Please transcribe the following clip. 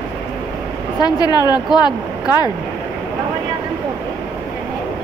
Saan sila nagkuha card? Bawal yata ang tubig.